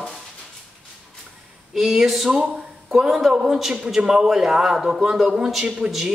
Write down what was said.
E isso, quando algum tipo de mal olhado, ou quando algum tipo de